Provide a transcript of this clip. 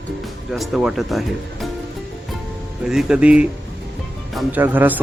जास्त वाटत आहे. कधीकधी आमच्या घरासमोर.